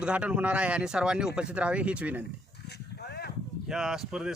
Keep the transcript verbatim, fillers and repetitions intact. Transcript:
उद्घाटन होणार आहे आणि सर्वांनी उपस्थित राहावे हीच विनंती. या स्पर्धे.